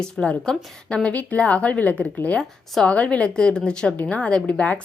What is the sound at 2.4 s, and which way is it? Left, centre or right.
Speech, centre.